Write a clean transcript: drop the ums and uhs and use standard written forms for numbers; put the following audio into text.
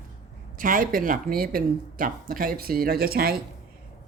ใช้เป็นหลักนี้เป็นจับนะคะ FC เราจะใช้